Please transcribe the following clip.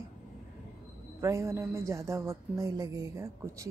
Fry होने में ज़्यादा वक्त नहीं लगेगा, कुछ ही।